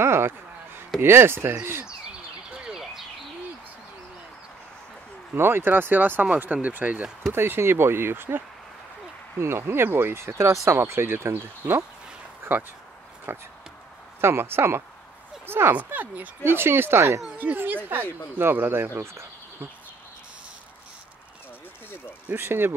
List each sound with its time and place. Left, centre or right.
0.0 s a sound: right
1.0 s speech: right
2.5 s a sound: centre
5.3 s speech: right
7.3 s speech: right
10.8 s speech: right
13.3 s speech: right
15.8 s speech: right
17.3 s speech: right
22.3 s speech: right